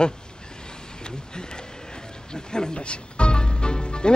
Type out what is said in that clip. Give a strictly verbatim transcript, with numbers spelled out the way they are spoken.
Hemen başlayalım.